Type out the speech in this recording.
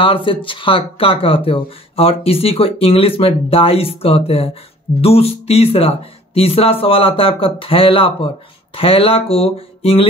से छक्का कहते हो और इसी को इंग्लिश में डाइस कहते हैं। तीसरा सवाल आता है आपका थैला पर। थैला को इंग्लिश।